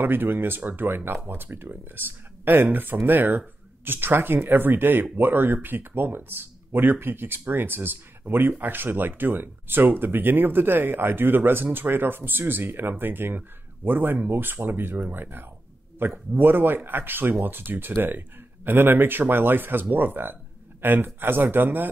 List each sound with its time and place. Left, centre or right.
0.0 s speech: right